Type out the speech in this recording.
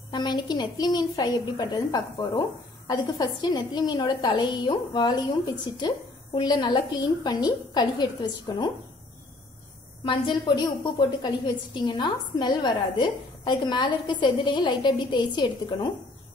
நம்ம இன்னைக்கு நெத்திலி மீன் ஃப்ரை எப்படி பண்ணுறதுன்னு பார்க்க போகிறோம். அதுக்கு ஃபஸ்ட்டு நெத்திலி மீனோட தலையையும் வாலையும் பிச்சுட்டு உள்ளே நல்லா க்ளீன் பண்ணி கழுகி எடுத்து வச்சுக்கணும். மஞ்சள் பொடி உப்பு போட்டு கழுகி வச்சிட்டிங்கன்னா ஸ்மெல் வராது. அதுக்கு மேலே இருக்க செதிலையும் லைட்டாக இப்படி தேய்ச்சி எடுத்துக்கணும்.